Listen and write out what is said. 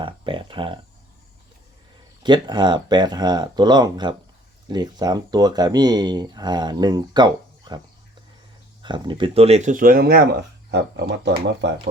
7585 7585 ตัวรองครับ เลข 3 ตัวก็มี 519 ครับ ครับ นี่เป็นตัวเลขสวยๆ งามๆ อ่ะครับ เอามาต้อนมาฝาก